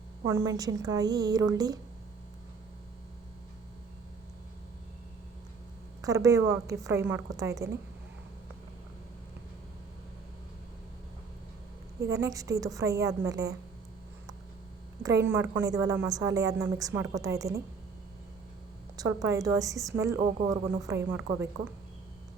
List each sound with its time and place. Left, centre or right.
0.3 s a woman's voice: centre
6.0 s a woman's voice: centre
11.9 s a woman's voice: centre
15.0 s a woman's voice: centre
18.9 s a woman's voice: centre